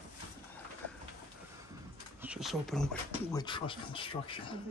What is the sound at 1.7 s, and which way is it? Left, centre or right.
Speech, centre.